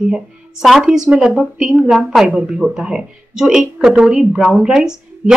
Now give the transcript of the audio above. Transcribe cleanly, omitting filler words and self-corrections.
है। साथ ही इसमें लगभग 3 ग्राम फाइबर भी होता है, जो एक कटोरी ब्राउन राइस या